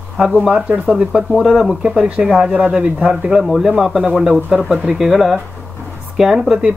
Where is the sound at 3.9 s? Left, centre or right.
Centre.